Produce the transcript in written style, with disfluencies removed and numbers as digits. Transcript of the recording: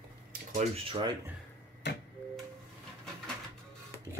Closed tray. You